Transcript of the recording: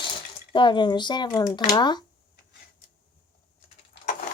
Gördüğünüz üzere bunu da.